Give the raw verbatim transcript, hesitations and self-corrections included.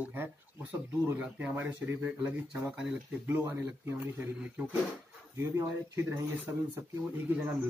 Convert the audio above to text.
हैं वो सब दूर हो जाते हैं। हमारे शरीर पर एक अलग ही चमक आने लगती है, ग्लो आने लगती है हमारे शरीर में, क्योंकि जो भी हमारे छिद्र हैं ये सब इन सबके वो एक ही जगह मिलते।